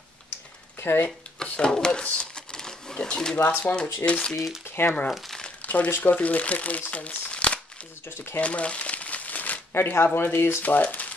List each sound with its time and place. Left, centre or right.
0.7 s speech: left
1.0 s speech: centre
2.1 s crumpling: centre
3.6 s speech: centre
4.3 s speech: centre
4.6 s crumpling: left
5.6 s crumpling: left
5.9 s speech: left
6.1 s speech: left
8.4 s crumpling: left
9.8 s speech: left
10.6 s speech: left